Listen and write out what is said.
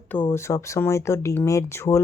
তো সব সময় তো ডিমের ঝোল।